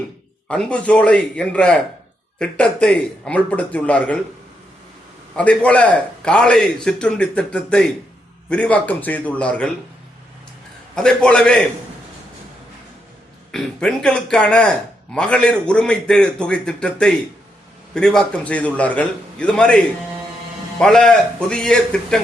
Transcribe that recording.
அன்பு சோலை என்ற திட்டத்தை அமல்படுத்தியுள்ளார்கள். அதே போல காலை சிற்றுண்டி திட்டத்தை விரிவாக்கம் செய்துள்ளார்கள். அதே போலவே பெண்களுக்கான மகளிர் உரிமை தொகை திட்டத்தை விரிவாக்கம் செய்துள்ளார்கள். இது மாதிரி பல புதிய திட்டங்கள்.